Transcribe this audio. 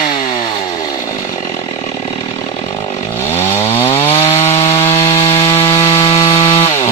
(no speech)